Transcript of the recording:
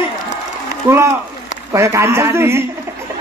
Kula Kaya kancane.